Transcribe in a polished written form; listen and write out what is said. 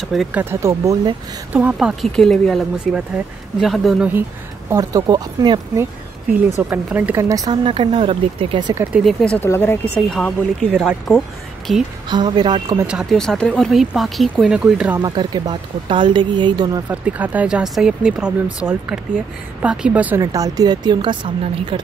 कोई दिक्कत है तो बोल दें। तो वहाँ पाखी के लिए भी अलग मुसीबत है, जहाँ दोनों ही औरतों को अपने अपने फीलिंग्स को कन्फ्रंट करना, सामना करना। और अब देखते हैं कैसे करते। देखने से तो लग रहा है कि सही हाँ बोले कि विराट को कि हाँ विराट को मैं चाहती हूँ साथ रहे, और वही पाखी कोई ना कोई ड्रामा करके बात को टाल देगी। यही दोनों में फ़र्क दिखाता है, जहाँ सही अपनी प्रॉब्लम सॉल्व करती है, पाखी बस उन्हें टालती रहती है, उनका सामना नहीं करती।